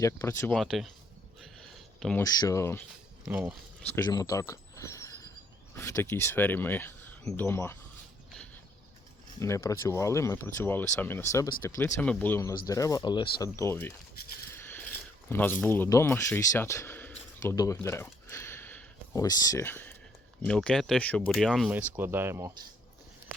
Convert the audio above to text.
Як працювати, тому що, ну, скажімо так, в такій сфері ми вдома не працювали. Ми працювали самі на себе з теплицями, були у нас дерева, але садові. У нас було вдома 60 плодових дерев. Ось мілке те, що бур'ян ми складаємо.